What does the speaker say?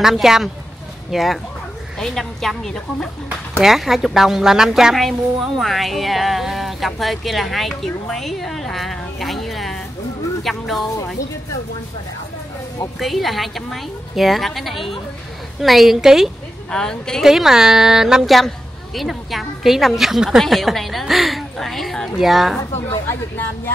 500. Dạ. Để 500 gì đâu có mắc. Dạ, 20 đồng là 500. Hay mua ở ngoài cà phê kia là 2 triệu mấy đó, là cạn như là 100 đô rồi. Một ký là 200 mấy. Dạ. Là cái này ký. Ký. Ký mà 500. Ký 500. Ký 500. Cái hiệu này nó ấy hơn. Dạ. Phân biệt ở Việt Nam giá.